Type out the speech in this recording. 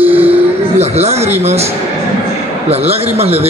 Las lágrimas le